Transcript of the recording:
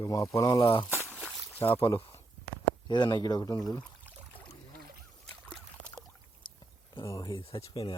మా పొలంలో చేపలు ఏదన్నా ఇక్కడ ఒకటి ఉంది చూడు. ఓ, ఇది చచ్చిపోయింది.